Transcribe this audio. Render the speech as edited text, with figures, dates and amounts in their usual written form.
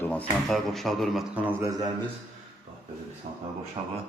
Olan sanitar qovşağıdır, hörmətli kanal izləyicilərimiz. Bax, belə bir sanitar qovşağı.